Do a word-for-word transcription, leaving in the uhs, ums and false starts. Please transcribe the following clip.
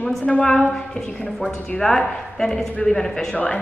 Once in a while, if you can afford to do that, then it's really beneficial. And